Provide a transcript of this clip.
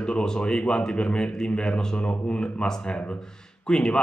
Freddoloso e i guanti per me l'inverno sono un must have. Quindi